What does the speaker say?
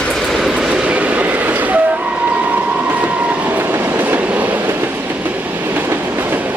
(no speech)